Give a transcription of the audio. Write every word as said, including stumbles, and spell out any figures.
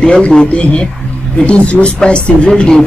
Detail देते हैं। It is used by several.